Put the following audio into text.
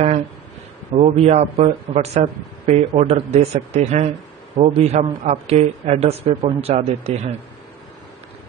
हैं, वो भी आप व्हाट्सएप पे ऑर्डर दे सकते हैं, वो भी हम आपके एड्रेस पे पहुंचा देते हैं।